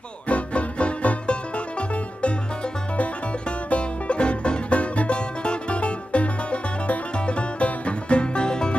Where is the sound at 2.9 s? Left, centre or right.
Left.